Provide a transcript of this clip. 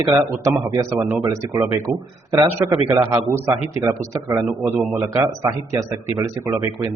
ಉತ್ತಮ ಹವ್ಯಾಸವನ್ನು ಬೆಳೆಸಿಕೊಳ್ಳಬೇಕು. ರಾಷ್ಟ್ರಕವಿಗಳ ಹಾಗೂ ಸಾಹಿತಿಗಳ ಪುಸ್ತಕಗಳನ್ನು ಓದುವ ಮೂಲಕ ಸಾಹಿತ್ಯಾಸಕ್ತಿ ಬೆಳೆಸಿಕೊಳ್ಳಬೇಕು.